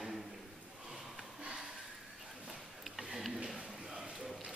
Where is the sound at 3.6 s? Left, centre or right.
Centre.